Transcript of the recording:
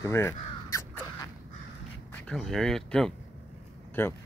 Come here. Come, Harriet. Come. Come.